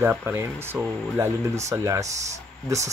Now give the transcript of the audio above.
Pa rin. So, lalo na doon sa last, doon sa